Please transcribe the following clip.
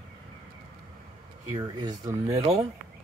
Here is the middle.